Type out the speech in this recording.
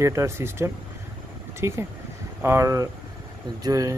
System, ठीक है। और जो।